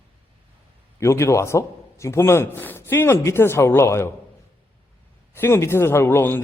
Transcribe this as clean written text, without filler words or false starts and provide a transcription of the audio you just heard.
여기로 와서 지금 보면 스윙은 밑에서 잘 올라와요. 스윙은 밑에서 잘 올라오는데.